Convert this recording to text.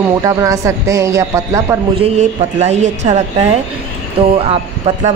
मोटा बना सकते हैं या पतला, पर मुझे ये पतला ही अच्छा लगता है, तो आप पतला।